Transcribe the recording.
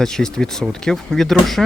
6% від Рошен.